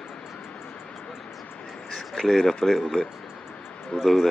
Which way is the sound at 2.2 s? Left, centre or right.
Centre.